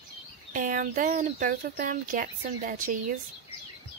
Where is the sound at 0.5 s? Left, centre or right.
Right.